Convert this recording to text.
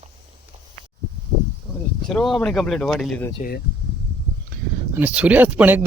ચરો આપણે કમ્પ્લીટ વાળી લીધો છે અને સૂર્યાસ્ત પણ એકદમ.